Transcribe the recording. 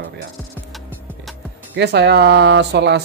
ya. Oke, saya